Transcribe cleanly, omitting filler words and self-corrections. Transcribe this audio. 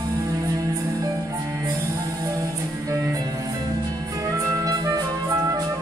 (no speech)